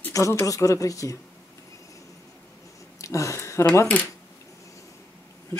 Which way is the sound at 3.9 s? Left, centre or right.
Centre.